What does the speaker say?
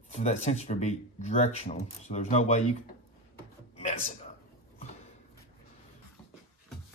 for that sensor to be directional. So there's no way you can mess it up.